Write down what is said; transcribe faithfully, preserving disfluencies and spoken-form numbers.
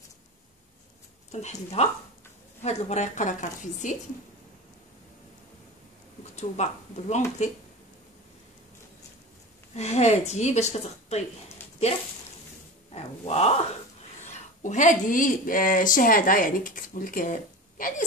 تنحلها هاد الوريقه la carte visite مكتوبة ب l'anglais، هادي باش كتغطي كاع هو، وهادي آه، شهادة يعني كيكتبوا لك يعني.